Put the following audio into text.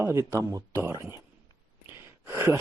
Та моторні.